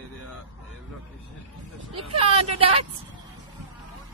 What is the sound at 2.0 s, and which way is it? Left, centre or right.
Vehicle, centre.